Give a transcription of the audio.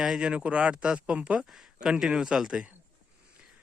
आहे, जेणेकरून 8 तास पंप कंटिन्यू चालतंय.